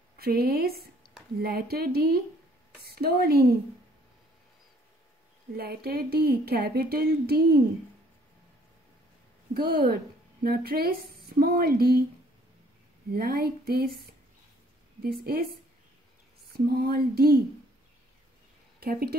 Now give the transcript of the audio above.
Trace letter D slowly. Letter D, capital D. Good. Now trace small d like this. This is small d. Capital.